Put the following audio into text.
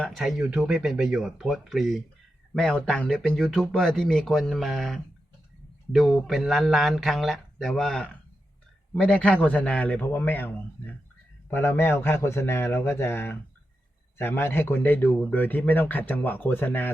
ใช้ YouTube ให้เป็นประโยชน์โพสต์ฟรี ไม่เอาตังค์ด้วยเป็นยูทูบเบอร์ที่มีคนมา ดูเป็นล้านล้านครั้งแล้ว แต่ว่า ไม่ได้ค่าโฆษณาเลยเพราะว่าไม่เอานะพอเราไม่เอาค่าโฆษณาเราก็จะ สามารถให้คนได้ดูโดยที่ไม่ต้องขัดจังหวะโฆษณา